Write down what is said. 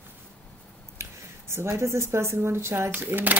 So why does this person want to charge in?